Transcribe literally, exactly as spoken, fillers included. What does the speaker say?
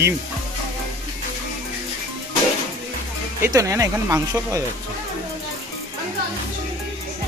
ডিম এই তো নেয় না, এখানে মাংস পাওয়া যাচ্ছে।